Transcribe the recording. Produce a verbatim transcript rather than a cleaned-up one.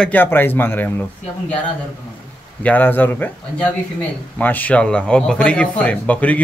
क्या प्राइस मांग रहे हैं हम लोग? इसकी अपन ग्यारह हजार रुपये मांग रहे। ग्यारह हजार रुपये। पंजाबी फीमेल। माशाल्लाह। और बकरी की फ्रेम, बकरी की।